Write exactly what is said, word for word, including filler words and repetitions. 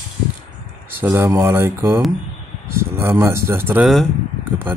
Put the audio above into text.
Assalamualaikum. Selamat sejahtera kepada.